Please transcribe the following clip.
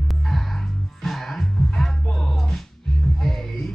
A, apple. A.